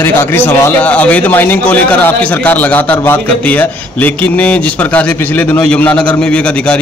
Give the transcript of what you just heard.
एक आखिरी सवाल, अवैध माइनिंग को लेकर आपकी सरकार लगातार बात करती है, लेकिन जिस प्रकार से पिछले दिनों यमुनानगर में भी एक अधिकारी